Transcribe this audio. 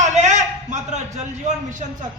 आले, मात्र जलजीवन मिशनचं.